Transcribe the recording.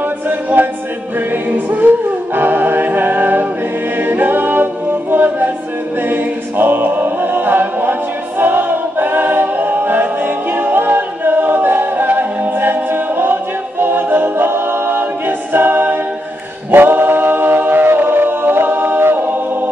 Consequence it brings. I have been a fool for lesser things. I want you so bad. I think you ought to know that I intend to hold you for the longest time. Whoa.